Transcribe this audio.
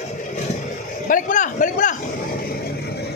Balik mo na, balik mo na.